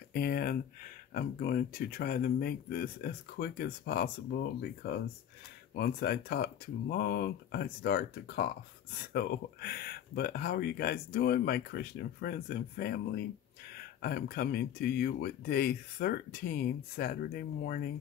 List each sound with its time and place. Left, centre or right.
0.1 s speech: left